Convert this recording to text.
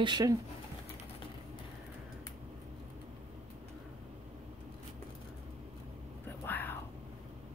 But wow.